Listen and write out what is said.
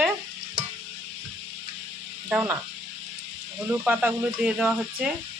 দাও না, হলুদ পাতাগুলো দিয়ে দেওয়া হচ্ছে।